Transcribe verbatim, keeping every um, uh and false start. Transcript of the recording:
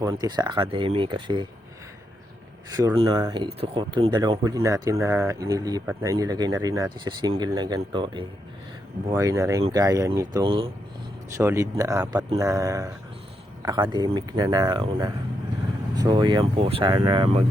Konti sa academy kasi sure na ito ko itong dalawang huli natin na inilipat na inilagay na rin natin sa single na ganito, eh buhay na rin gaya nitong solid na apat na academic na nauna. So yan po, sana mag.